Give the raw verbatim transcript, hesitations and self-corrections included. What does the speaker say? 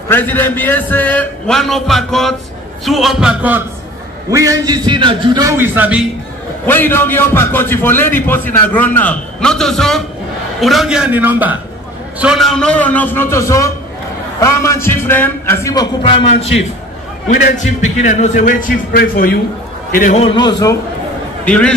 President B S A, one uppercut, two uppercuts. We N G C na judo we sabi. When you don't get uppercut, if a lady person na ground now. Not so, we don't get any number. So now no run off, not so. Paramount chief them, I see Boku paramount chief. We then chief picking and no say where chief pray for you, in the whole no so. The reason.